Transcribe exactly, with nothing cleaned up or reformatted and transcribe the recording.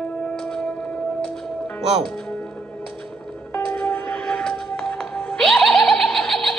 Wow.